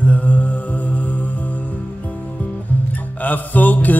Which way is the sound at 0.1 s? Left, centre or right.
Left.